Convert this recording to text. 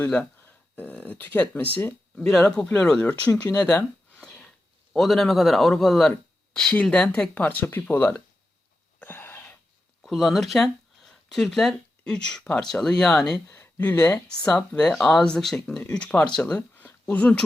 Tüketmesi bir ara popüler oluyor. Çünkü neden? O döneme kadar Avrupalılar kilden tek parça pipolar kullanırken Türkler 3 parçalı, yani lüle, sap ve ağızlık şeklinde 3 parçalı uzun.